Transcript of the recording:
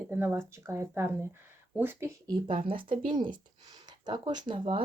Де на вас чекає певний успіх і певна стабільність. Також на вас.